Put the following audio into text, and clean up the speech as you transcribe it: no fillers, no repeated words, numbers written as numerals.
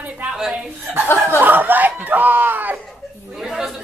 It that way. Oh my god!